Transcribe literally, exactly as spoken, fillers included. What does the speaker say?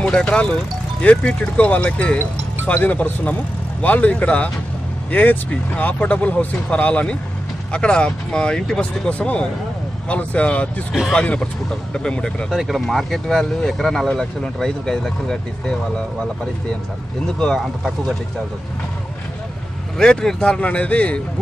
మూడు ఎకరాలు ఏపీ టిడ్కో వాళ్ళకి స్వాధీనపరుస్తున్నాము. వాళ్ళు ఇక్కడ A H P affordable housing for all అని అక్కడ మా ఇంటి వసతి కోసము వాళ్ళు తీసుకుని స్వాధీనపరుచుకుంటారు డెబ్బై మూడు ఎకరాలు. సార్, ఇక్కడ మార్కెట్ వాల్యూ ఎకరా నలభై లక్షలు ఉంటే రైతులకు ఐదు లక్షలు కట్టిస్తే వాళ్ళ వాళ్ళ పరిస్థితి ఏం సార్? ఎందుకు అంత తక్కువ కట్టించాల్సి వస్తుంది? రేటు నిర్ధారణ అనేది.